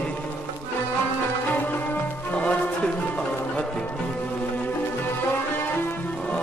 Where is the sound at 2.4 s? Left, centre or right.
Centre.